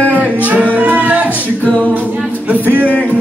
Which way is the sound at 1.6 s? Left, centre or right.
Left.